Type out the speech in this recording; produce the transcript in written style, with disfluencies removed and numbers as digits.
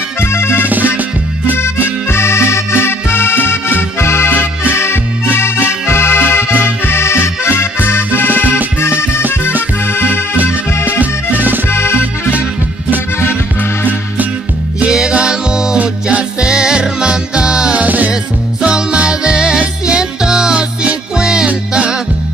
Llegan muchas hermandades, son más de 150.